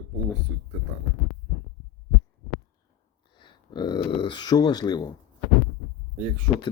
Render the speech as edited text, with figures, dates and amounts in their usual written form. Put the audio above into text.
Повністю титана. Що важливо, якщо